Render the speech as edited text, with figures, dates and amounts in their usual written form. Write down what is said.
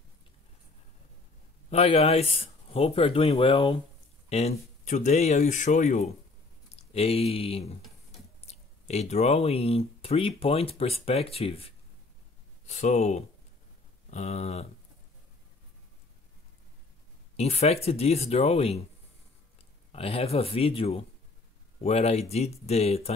Hi guys, hope you're doing well, and today I will show you a drawing in 3-point perspective. So in fact, this drawing, I have a video where I did the